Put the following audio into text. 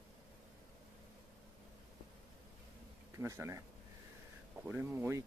来ましたね。これも追い